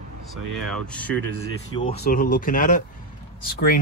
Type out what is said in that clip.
So yeah, I'll shoot it as if you're sort of looking at it. Screen.